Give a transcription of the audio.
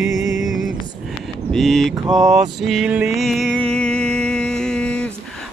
Because He lives.